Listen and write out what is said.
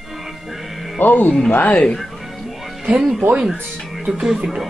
Oh my! 10 points to Gryffindor.